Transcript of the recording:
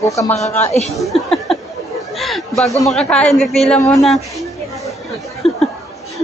Bago ka makakain. Bago makakain, pipila muna.